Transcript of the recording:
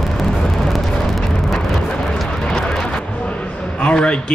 All right,